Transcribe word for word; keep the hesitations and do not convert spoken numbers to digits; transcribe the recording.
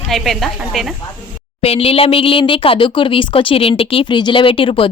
అయిపోయిందా? అంతేనా? పెళ్లిలో మిగిలింది కదుకూరు తీసుకొచ్చి ఇంటికి ఫ్రిడ్జ్లో పెట్టిరు.